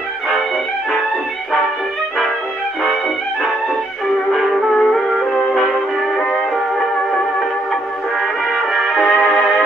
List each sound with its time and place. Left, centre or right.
4.3 s music: centre
8.5 s music: centre
9.0 s music: centre